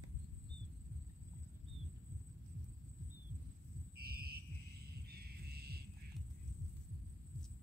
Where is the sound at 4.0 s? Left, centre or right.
Right.